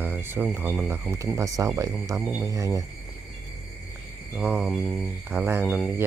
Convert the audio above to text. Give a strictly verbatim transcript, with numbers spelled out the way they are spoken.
Số điện thoại mình là không chín ba sáu bảy không tám bốn bảy hai nha. Nó thả lan nên cái.